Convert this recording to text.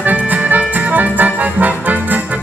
(no speech)